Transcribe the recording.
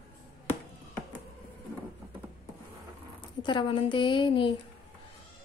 ಈ ಥರ ಒಂದೊಂದೇ.